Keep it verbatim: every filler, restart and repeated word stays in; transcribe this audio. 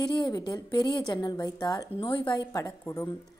சிறிய வீட்டில் பெரிய ஜன்னல் வைத்தால் நோய்வாய்ப்படக்கூடும்.